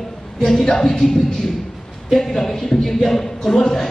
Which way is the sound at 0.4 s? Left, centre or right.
Centre.